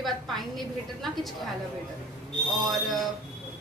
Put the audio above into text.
बाद पानि नहि भेटत, ना किछु खाय लए भेटत। आओर।